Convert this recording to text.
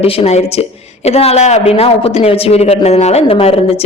Condition ஆயிருச்சு. எதனால அப்படின்னா உப்பு தண்ணியை வச்சு வீடு கட்டினதுனால இந்த மாதிரி இருந்துச்சு.